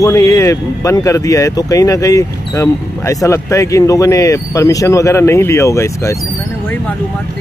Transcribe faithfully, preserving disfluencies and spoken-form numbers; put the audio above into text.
ने ये बंद कर दिया है, तो कहीं ना कहीं ऐसा लगता है कि इन लोगों ने परमिशन वगैरह नहीं लिया होगा इसका। मैंने वही मालूमात।